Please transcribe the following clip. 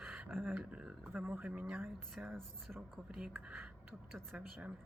Вимоги міняються з року в рік, тобто це вже.